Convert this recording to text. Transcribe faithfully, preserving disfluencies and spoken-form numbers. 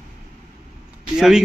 सभी।